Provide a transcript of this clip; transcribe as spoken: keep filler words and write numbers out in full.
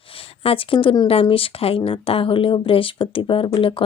আজ কিন্তু নিরামিষ খাই না, তাহলেও বৃহস্পতিবার বলে।